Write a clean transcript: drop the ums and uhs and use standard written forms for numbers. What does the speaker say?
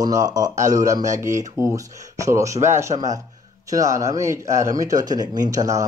A előre megírt 20 soros versemet. Csinálnám így, erre mi történik? Nincsen nálam.